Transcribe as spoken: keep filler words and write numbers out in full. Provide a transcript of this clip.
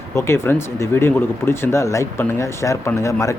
Okay friends, இந்த video உங்களுக்கு பிடிச்சிருந்தா லைக் பண்ணுங்கள், ஷேர் பண்ணுங்கள், மறக்க.